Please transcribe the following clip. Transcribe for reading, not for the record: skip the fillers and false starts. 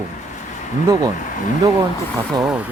인덕원 쪽 가서.